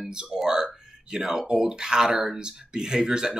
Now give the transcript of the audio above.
Or, you know, old patterns, behaviors that no